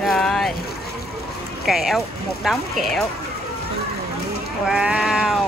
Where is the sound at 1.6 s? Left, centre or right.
Centre.